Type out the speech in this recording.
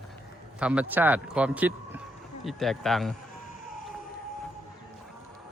ธรรมชาติความคิดที่แตกต่าง